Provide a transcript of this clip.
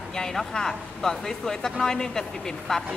ใหญ่เนาะค่ะ ตอนสวยๆจักหน้อยนึงก็สิเป็นสัตว์